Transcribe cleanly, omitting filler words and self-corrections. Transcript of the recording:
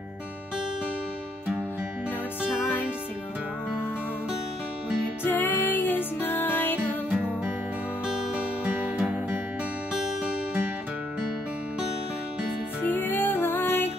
Now it's time to sing along when your day is night alone. If you feel like